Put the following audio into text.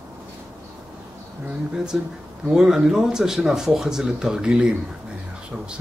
אני בעצם, אתם רואים, אני לא רוצה שנהפוך את זה לתרגילים. עכשיו עושים.